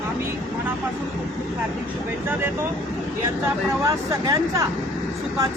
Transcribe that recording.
आम्ही मनापासून खूप खूप हार्दिक शुभेच्छा देतो. यांचा प्रवास सगळ्यांचा सुखाचा.